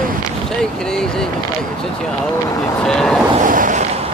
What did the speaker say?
Take it easy, just like you're sitting at home in your chair.